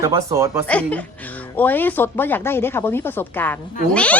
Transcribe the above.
แต่บ่โสดบ่ซิง โอ้ย โสดบ่อยากได้เด้อค่ะ บ่มีประสบการณ์ อุ้ย